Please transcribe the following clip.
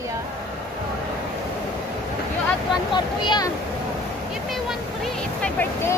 You add one more, kuya. Give me one free. It's my birthday.